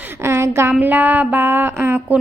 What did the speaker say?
গামলা বা।